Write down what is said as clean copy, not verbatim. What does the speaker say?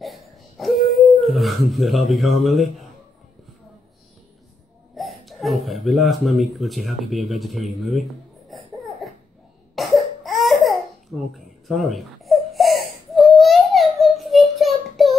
They'll all be gone, will they? Okay, we'll ask Mummy, will she help you be a vegetarian, will we? Okay, it's alright. Why haven't we chopped?